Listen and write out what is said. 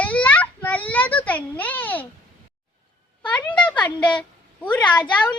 എല്ലാം നല്ലതു തന്നെ. പണ്ട് പണ്ട് ഒരു രാജാവ്.